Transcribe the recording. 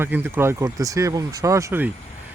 কিন্তু ক্রয় করতেছি এবং সরাসরি।